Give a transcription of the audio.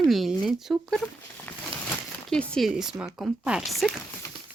Ванільний цукор, кисіль із смаком персик.